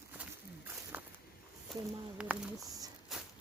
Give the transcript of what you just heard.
Semaverimiz.